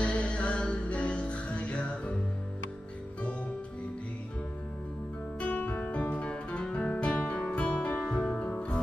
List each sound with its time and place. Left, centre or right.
0.0 s music: left
5.4 s music: left